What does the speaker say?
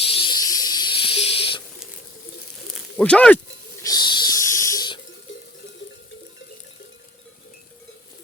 Oshai!